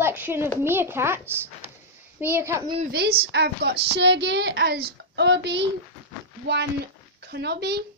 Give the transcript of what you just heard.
Collection of Meerkats, Meerkat movies. I've got Sergey as Obi-Wan Kenobi.